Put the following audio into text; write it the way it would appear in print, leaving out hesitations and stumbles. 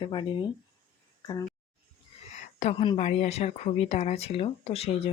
পারিনি, কারণ তখন বাড়ি আসার খুবই তাড়া ছিল, তো সেই জন্য।